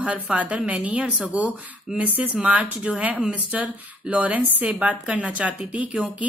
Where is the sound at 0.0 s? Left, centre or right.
Right.